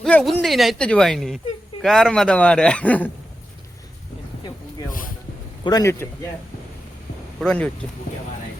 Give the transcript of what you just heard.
ಏ ಉಂದೇನ ಇತ್ತ ಜುವಾಯಿನಿ ಕಾರ್ಮದ ಮಾರೆ. ಕುಡೊಂಜಿ ಹುಚ್ಚು, ಕುಡೊಂಜಿ ಹುಚ್ಚು.